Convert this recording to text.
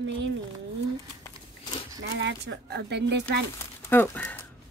Mimi. Now let's open this one. Oh.